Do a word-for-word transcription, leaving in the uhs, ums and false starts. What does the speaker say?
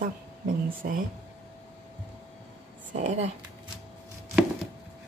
Xong mình sẽ xẻ ra.